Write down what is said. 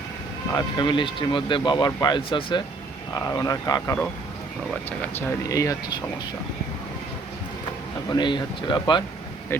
আর family হিস্ট্রির মধ্যে বাবার piles আছে, আর ওনার কাকারও কোনো বাচ্চা কাচ্চা হয়নি। এই হচ্ছে সমস্যা। এখন এই হচ্ছে ব্যাপার। এই।